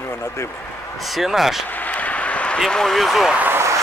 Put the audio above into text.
Сенаж. Ему везу.